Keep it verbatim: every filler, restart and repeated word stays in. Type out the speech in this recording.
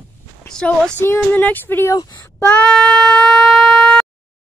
So I'll see you in the next video. Bye!